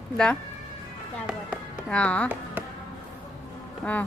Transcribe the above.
Да. Да, вот.